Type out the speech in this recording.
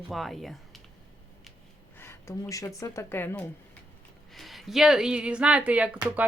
Буває. Тому що це таке, ну. Є, і знаєте, як то кажуть,